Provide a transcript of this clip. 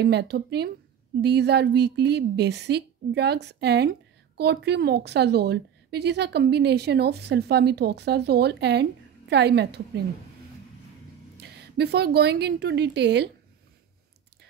Trimethoprim. These are weakly basic drugs, and cotrimoxazole, which is a combination of sulfamethoxazole and trimethoprim. Before going into detail,